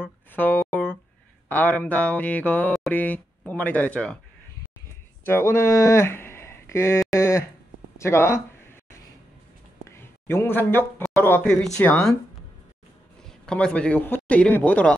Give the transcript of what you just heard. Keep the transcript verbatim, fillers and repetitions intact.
서울, 아름다운 이 거리. 뭔 말인지 알겠죠? 자, 오늘 그 제가 용산역 바로 앞에 위치한, 가만히 있어봐, 지금 호텔 이름이 뭐더라?